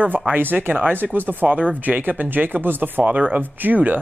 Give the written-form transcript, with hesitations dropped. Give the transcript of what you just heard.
Of Isaac, and Isaac was the father of Jacob, and Jacob was the father of Judah.